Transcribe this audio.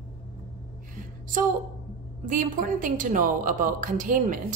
So the important thing to know about containment